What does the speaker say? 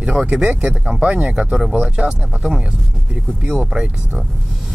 Hydro-Québec — это компания, которая была частная, потом ее, собственно, перекупило правительство.